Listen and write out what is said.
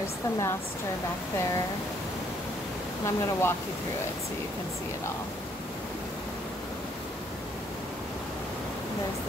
There's the master back there. And I'm going to walk you through it so you can see it all. There's the